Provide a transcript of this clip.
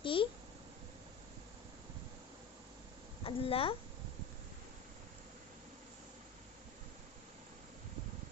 அதில்.